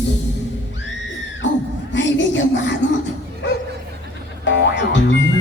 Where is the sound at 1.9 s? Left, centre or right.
Left.